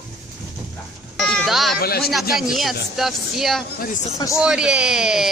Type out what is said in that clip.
Итак, мы наконец-то все в сборе.